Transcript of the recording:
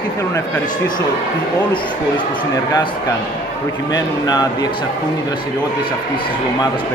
Θέλω να ευχαριστήσω όλους τους φορείς που συνεργάστηκαν προκειμένου να διεξαχθούν οι δραστηριότητες αυτής της εβδομάδας.